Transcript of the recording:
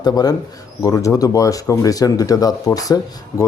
পারেন। গরুর যেহেতু বয়স কম, রিসেন্ট দুইটা দাঁত পড়ছে। গরু।